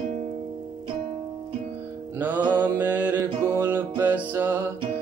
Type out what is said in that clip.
ना मेरे कोल पैसा।